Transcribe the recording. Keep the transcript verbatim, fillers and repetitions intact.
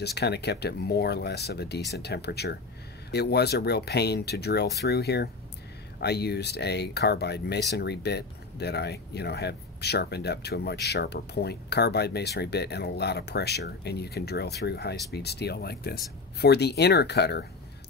Just kind of kept it more or less of a decent temperature. It was a real pain to drill through here. I used a carbide masonry bit that I, you know, have sharpened up to a much sharper point. Carbide masonry bit and a lot of pressure, and you can drill through high-speed steel like this. For the inner cutter,